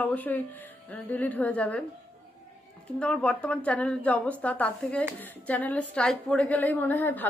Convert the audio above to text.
অবশ্যই ডিলিট হয়ে যাবে। কিন্তু আমার বর্তমান চ্যানেলের যে অবস্থা, তার থেকে চ্যানেলে স্ট্রাইক পড়ে গেলেই মনে হয় ভালো।